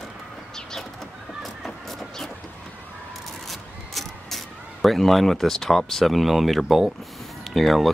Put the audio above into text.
Right in line with this top 7mm bolt, you're going to look